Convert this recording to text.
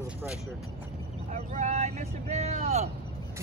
Pressure. All right, Mr. Bill.